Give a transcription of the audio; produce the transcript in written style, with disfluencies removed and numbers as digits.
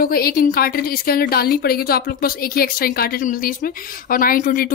लोग को एक इंक कार्ट्रिज इसके अंदर डालनी पड़ेगी, तो आप लोग बस एक ही extra ink cartridge मिलती है इसमें। और 922।